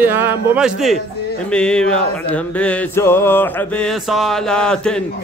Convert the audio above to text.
أبو مجدي بسوح بصلاة.